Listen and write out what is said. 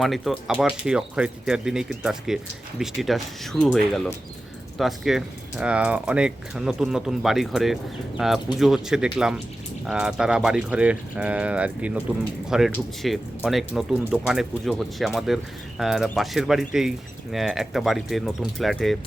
প্রমাণিত। আবার সেই অক্ষয় তৃতীয়ার দিনেই কিন্তু আজকে বৃষ্টিটা শুরু হয়ে গেল। তো আজকে অনেক নতুন নতুন বাড়ি ঘরে পুজো হচ্ছে দেখলাম। তারা বাড়ি ঘরে আর কি নতুন ঘরে ঢুকছে, অনেক নতুন দোকানে পুজো হচ্ছে। আমাদের পাশের বাড়িতেই একটা বাড়িতে নতুন ফ্ল্যাটে।